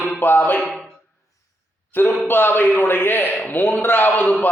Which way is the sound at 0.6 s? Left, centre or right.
Centre.